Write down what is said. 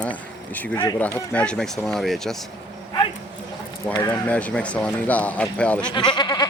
İşi gücü bırakıp mercimek samanı arayacağız. Bu hayvan mercimek samanıyla arpaya alışmış.